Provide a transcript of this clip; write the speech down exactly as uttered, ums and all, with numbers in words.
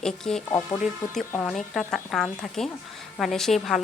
একে অপরের প্রতি অনেকটা টান থাকে, মানে সেই ভালো।